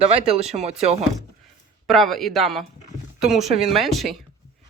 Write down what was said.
Давайте лишимо цього права і дама, тому що він менший.